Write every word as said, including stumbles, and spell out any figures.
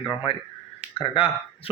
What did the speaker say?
மாதிரி, கரெக்டாக? ஸோ.